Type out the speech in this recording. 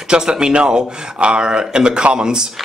Just let me know in the comments.